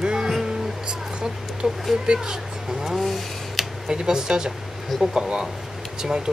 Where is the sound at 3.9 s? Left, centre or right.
Right.